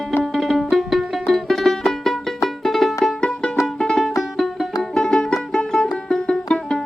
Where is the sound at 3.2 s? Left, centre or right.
Centre.